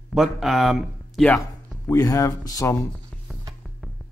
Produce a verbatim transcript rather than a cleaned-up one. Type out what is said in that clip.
But um, yeah, we have some.